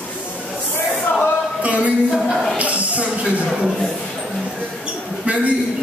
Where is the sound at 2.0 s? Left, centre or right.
Centre.